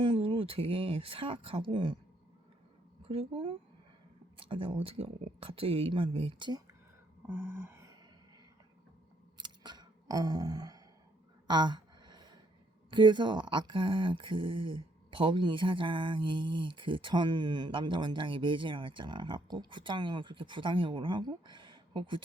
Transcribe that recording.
정도로 되게 사악하고, 그리고 아, 내가 어저께 갑자기 이 말 왜 했지? 어, 아, 그래서 아까 그 법인 이사장이 그 전 남자 원장이 매제라고 했잖아. 갖고 국장님을 그렇게 부당해고를 하고, 그